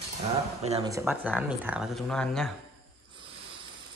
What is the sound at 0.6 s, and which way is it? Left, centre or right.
Speech, centre.